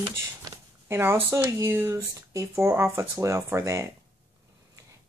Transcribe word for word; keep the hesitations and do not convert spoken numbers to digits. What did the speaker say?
And I also used a four off of twelve for that.